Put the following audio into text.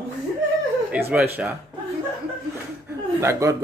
It's well, sha. That God.